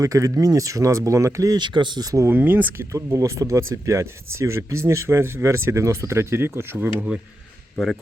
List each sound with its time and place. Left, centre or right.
0.0 s speech: right
1.5 s speech: right
2.2 s speech: right
2.9 s speech: right